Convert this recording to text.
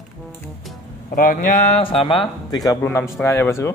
Rohnya sama 36,5 ya bosku.